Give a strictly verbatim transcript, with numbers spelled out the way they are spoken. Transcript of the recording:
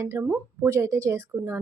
సాయంత్రము పూజ అయితే చేసుకున్నాను.